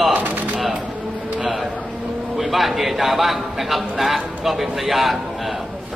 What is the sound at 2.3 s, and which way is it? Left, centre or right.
A man's voice, centre.